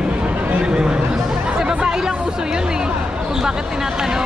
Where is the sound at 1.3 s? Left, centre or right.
Right.